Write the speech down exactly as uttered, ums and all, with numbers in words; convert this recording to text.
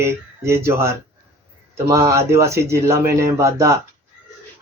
जय जोहार। तमा आदिवासी जिल्हा में ने बादा।